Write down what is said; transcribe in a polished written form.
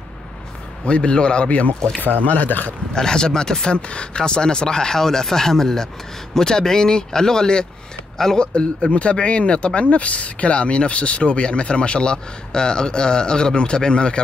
وهي باللغة العربية مقود، فما لها دخل، على حسب ما تفهم. خاصة أنا صراحة أحاول أفهم متابعيني اللغة اللي المتابعين، طبعا نفس كلامي نفس أسلوبي، يعني مثلا ما شاء الله أغلب المتابعين المملكة.